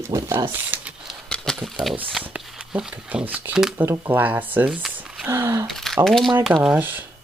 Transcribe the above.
With us. Look at those. Look at those cute little glasses. Oh my gosh.